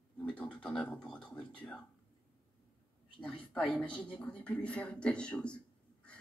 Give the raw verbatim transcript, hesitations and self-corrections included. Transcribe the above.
Nous mettons tout en œuvre pour retrouver le tueur. Je n'arrive pas à imaginer qu'on ait pu lui faire une telle chose.